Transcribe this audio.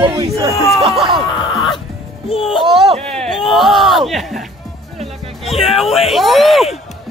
Yeah! Yeah, we!